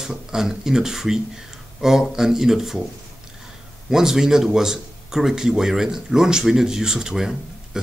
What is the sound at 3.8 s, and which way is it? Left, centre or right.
Speech, centre.